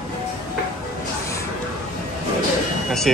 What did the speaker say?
Terima kasih.